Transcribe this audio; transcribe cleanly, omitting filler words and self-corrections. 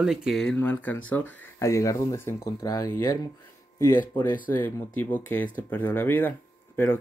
Que él no alcanzó a llegar donde se encontraba Guillermo, y es por ese motivo que este perdió la vida. Pero